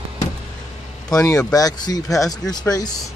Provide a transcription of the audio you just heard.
Plenty of backseat passenger space.